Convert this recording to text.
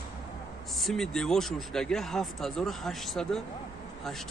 Сими деворшон шудаги 7880.